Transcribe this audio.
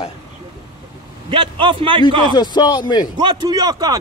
Get off my car. You just assault me. Go to your car.